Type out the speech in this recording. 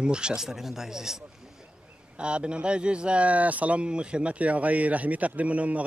مرغش است. بیننده عزیز، سلام خدمت آقای رحیمی تقدیم منم.